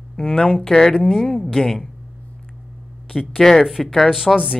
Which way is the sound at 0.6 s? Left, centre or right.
Centre.